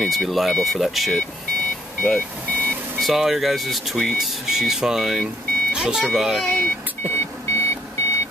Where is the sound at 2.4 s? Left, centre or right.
Right.